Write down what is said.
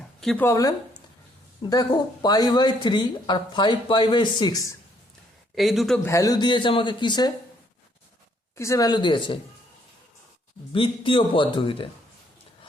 কি প্রবলেম দেখো, pi by 3 R 5 pi by 6, এই দুটো ভ্যালু দিয়েছে আমাকে। কিসে কিসে ভ্যালু দিয়েছে? বৃত্তীয় পদ্ধতিতে।